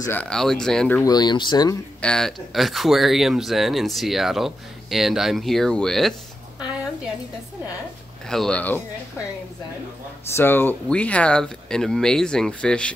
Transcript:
Alexander Williamson at Aquarium Zen in Seattle, and I'm here with... Hi, I'm Dani Bissonette. Hello. Here at Aquarium Zen. So we have an amazing fish.